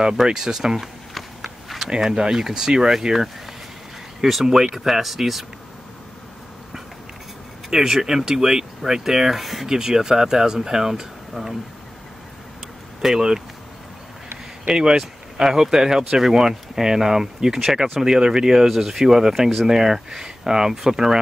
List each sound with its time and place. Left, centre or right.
0.0 s speech: centre
1.9 s speech: right
4.2 s speech: centre
7.7 s speech: centre
9.4 s speech: centre
9.7 s speech: right
13.0 s speech: centre
14.7 s speech: right